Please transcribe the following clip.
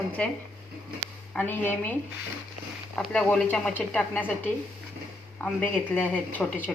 चमचे. आणि हे मी आपल्या गोलीच्या मच्छीत टाकण्यासाठी आंबे घेतले आहेत छोटे छोटे.